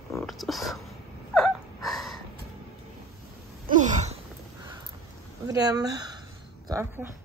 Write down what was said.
Mrtva sam. Vrijeme. Tako.